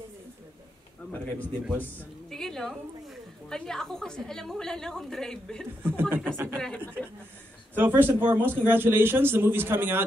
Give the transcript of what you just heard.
Para kay Miss Dimples. Sige lang. Kanya ako kasi, alam mo, wala na akong driver. Ako kasi driver. So first and foremost, congratulations. The movie's coming out.